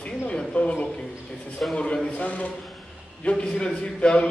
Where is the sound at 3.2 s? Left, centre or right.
Left.